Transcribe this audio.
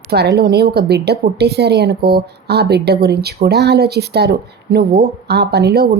త్వరలోనే ఒక బిడ్డ పుట్టేశారే అనుకో, ఆ బిడ్డ గురించి కూడా ఆలోచిస్తారు. నువ్వు ఆ పనిలో.